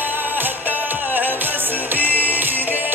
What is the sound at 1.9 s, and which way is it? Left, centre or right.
Music, right.